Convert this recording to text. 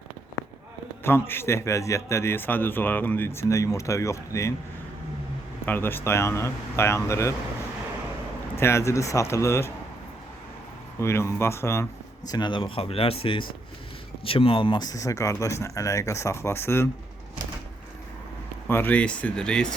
Tam işlək vəziyyətdədir. Sadəcə olaraq indi içində yumurta yoxdur deyin. Qardaş dayanıb, dayandırıb. Təcili satılır. Buyurun, baxın. İçinə də baxa bilərsiniz. Kim almaq istəsə qardaşla əlaqə saxlasın. Var reyslidir. Reys.